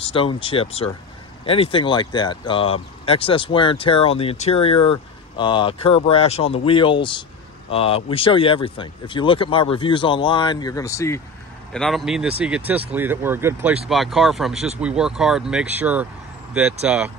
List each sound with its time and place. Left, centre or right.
0.0 s speech: centre